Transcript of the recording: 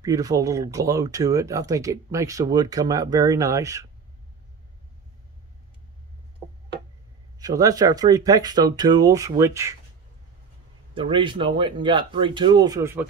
Beautiful little glow to it. I think it makes the wood come out very nice. So that's our three Pexto tools, which the reason I went and got three tools was because